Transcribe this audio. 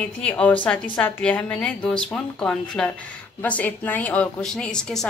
मेथी और साथ ही साथ लिया है मैंने 2 स्पून कॉर्नफ्लोर। बस इतना ही और कुछ नहीं। इसके साथ।